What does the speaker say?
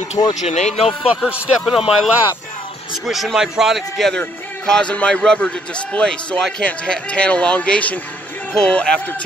Torching. Ain't no fucker stepping on my lap, squishing my product together, causing my rubber to displace so I can't tan elongation pull after.